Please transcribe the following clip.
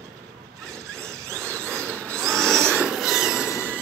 (no speech)